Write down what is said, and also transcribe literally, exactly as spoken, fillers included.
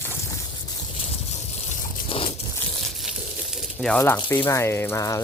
เดี๋ยวหลังปีใหม่มา